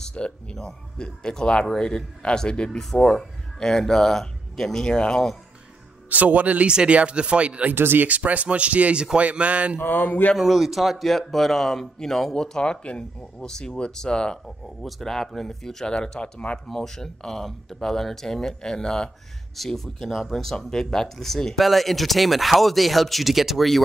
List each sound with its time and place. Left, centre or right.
0.1 s speech: left
0.6 s speech: centre
2.8 s speech: centre
6.0 s speech: right
6.7 s speech: right
7.7 s speech: right
8.1 s speech: right
9.8 s speech: left
10.3 s speech: centre
12.8 s speech: left
14.8 s speech: centre; by 16.5 s left
16.6 s speech: centre
19.5 s speech: centre